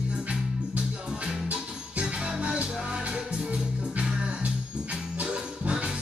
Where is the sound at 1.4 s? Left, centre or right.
Right.